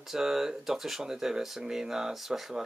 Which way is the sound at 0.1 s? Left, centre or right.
Centre.